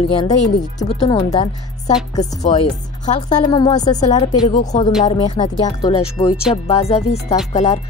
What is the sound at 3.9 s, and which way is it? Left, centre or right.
A woman's voice, left.